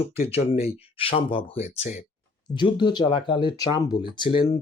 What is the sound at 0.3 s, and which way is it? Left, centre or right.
Speech, left.